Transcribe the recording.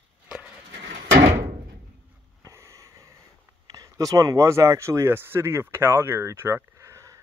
This one was actually a City of Calgary truck.